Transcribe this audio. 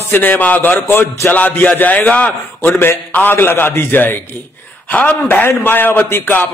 सिनेमाघर को जला दिया जाएगा, उनमें आग लगा दी जाएगी। हम बहन मायावती का।